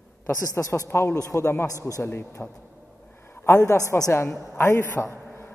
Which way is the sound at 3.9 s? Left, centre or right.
Left.